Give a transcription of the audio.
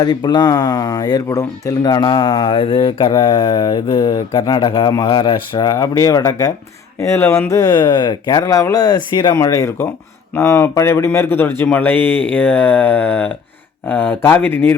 பாதிப்புலாம் ஏற்படும். தெலுங்கானா, இது கர்நாடகா, மகாராஷ்டிரா, அப்படியே வடக்க. இதில் வந்து கேரளாவில் சீராக மழை இருக்கும். நான் பழையபடி மேற்கு தொடர்ச்சி மலை, காவிரி நீர்.